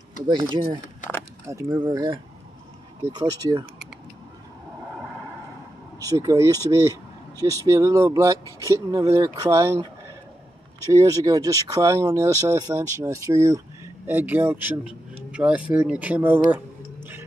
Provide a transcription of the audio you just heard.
Rebecca Jr., I have to move over here, get close to you. Suko used to be a little black kitten over there crying. 2 years ago, just crying on the other side of the fence, and I threw you egg yolks and dry food, and you came over.